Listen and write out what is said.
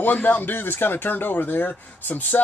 One Mountain Dew that's kind of turned over there, some